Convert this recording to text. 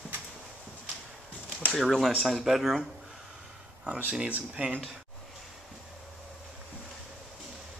Looks like a real nice sized bedroom. Obviously needs some paint.